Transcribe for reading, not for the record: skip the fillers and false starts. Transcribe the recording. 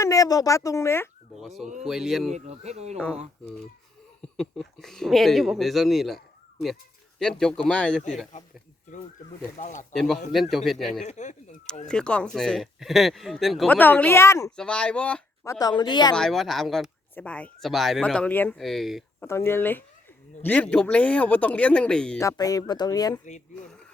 เนี่ยบอกปลาตุงเนี่ย บอกว่าส่งคุยเรียน อ๋อ อืม แม่นอยู่บ่ ได้ซ้ำนี่แหละเนี่ยเรียนจบก็มาจังซี่แหละ เห็นบ่เรียนจบเฮ็ดหยังเนี่ย ถือกล่องซื่อ เออเรียน ๆบ่ต้องเรียน สบายบ่ บ่ต้องเรียน สบายบ่ถามก่อน สบาย สบายเลยเนาะ บ่ต้องเรียน เออ บ่ต้องเรียนเลย เรียนจบแล้วบ่ต้องเรียนจังได กลับไปบ่ต้องเรียน